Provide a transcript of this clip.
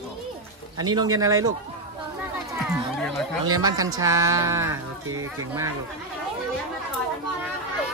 อันนี้โรงเรียนอะไรลูก โรงเรียนบ้านคันชา โอเค เก่งมากลูก